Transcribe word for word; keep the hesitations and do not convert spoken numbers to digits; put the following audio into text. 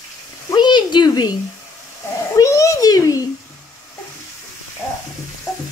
What are you doing? What are you doing?